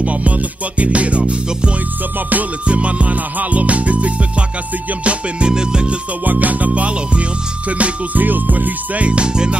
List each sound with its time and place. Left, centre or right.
0.0 s music: right
5.0 s music: right
6.2 s music: right
9.0 s music: right